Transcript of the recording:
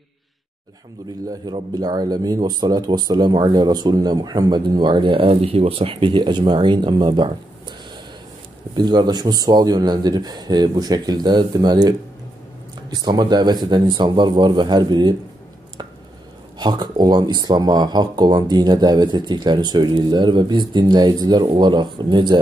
Elhamdülillahi Rabbil alemin və salatu və selamu alə Rasulina Muhammedin və alə alihi və sahbihi ecma'in, əmmə ba'd. Bir qardaşımız sual yönləndirib bu şəkildə. Deməli, İslama dəvət edən insanlar var və hər biri haqq olan İslama, haqq olan dinə dəvət etdiklərini söyləyirlər və biz dinləyicilər olaraq necə